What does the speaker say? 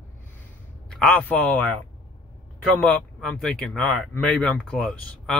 I fall out. Come up, I'm thinking, all right, maybe I'm close.